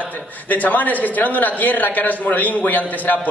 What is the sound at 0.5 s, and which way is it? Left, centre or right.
A man's voice, left.